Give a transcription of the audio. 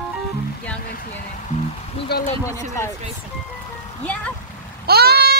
Yeah, I'm going to uni. You got love on your tights. Yeah. Oh!